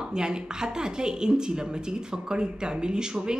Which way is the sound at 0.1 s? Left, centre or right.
Right.